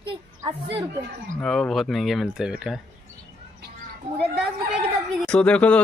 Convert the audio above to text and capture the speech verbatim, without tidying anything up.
अस्सी रुपए। ओ, बहुत महंगे मिलते हैं बेटा। मुझे दस रुपए की डब्बी। सो देखो।